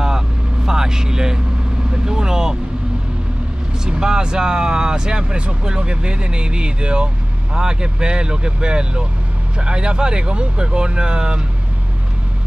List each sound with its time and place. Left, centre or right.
0.7 s vehicle: centre
3.8 s speech: centre